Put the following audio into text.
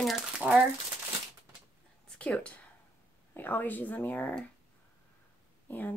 In your car. It's cute. I always use a mirror. And